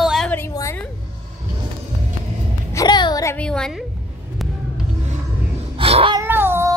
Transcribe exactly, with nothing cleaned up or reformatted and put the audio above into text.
Everyone. Hello, everyone. Hello.